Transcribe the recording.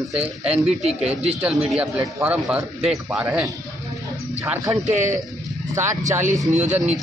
से NBT के digital media platform पर देख पा रहे हैं। झारखंड के 60-40 नियोजन नीति।